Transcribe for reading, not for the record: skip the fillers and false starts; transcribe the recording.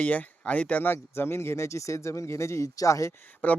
आहे आणि त्यांना जमीन घेण्याची, शेत जमीन घेण्याची इच्छा आहे.